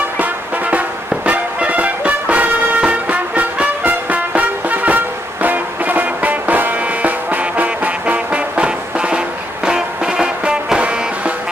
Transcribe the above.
(no speech)